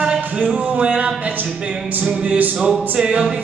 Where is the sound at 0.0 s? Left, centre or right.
Right.